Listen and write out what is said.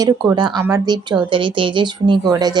మీరు కూడా అమర్దీప్ చౌదరి, తేజస్విని గౌడ.